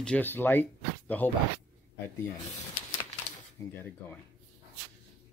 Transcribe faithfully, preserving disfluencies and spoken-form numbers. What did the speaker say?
Just light the whole back at the end and get it going.